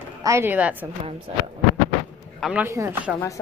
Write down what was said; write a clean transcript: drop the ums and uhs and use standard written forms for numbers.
I do that sometimes, so I'm not gonna show myself.